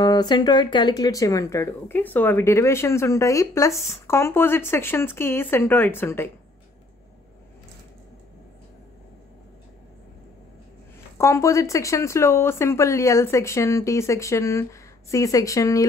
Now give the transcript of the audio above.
Centroid calculate చేయమంటాడు. Okay, so అవి derivations ఉంటాయి, plus composite సెక్షన్స్కి సెంట్రాయిడ్స్ ఉంటాయి. Composite సెక్షన్స్లో simple L section, T section, C section.